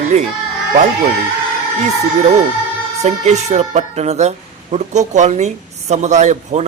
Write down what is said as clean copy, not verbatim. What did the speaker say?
ಪಾಲ್ಗೊಳ್ಳಿ. ಈ ಶಿಬಿರವು ಸಂಕೇಶ್ವರ ಪಟ್ಟಣದ ಹುಡ್ಕೋ ಕಾಲೋನಿ ಸಮುದಾಯ ಭವನ.